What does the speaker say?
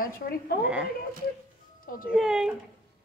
Shorty? Oh my God, told you. Yay.